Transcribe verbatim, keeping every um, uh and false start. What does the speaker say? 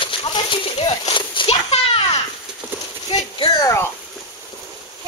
I bet you can do it. Yeah! Good girl.